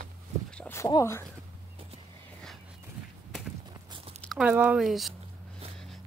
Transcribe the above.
Fall. I've always.